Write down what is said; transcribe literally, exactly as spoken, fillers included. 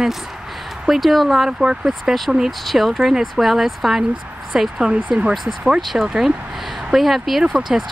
We do a lot of work with special needs children as well as finding safe ponies and horses for children. We have beautiful testimonies.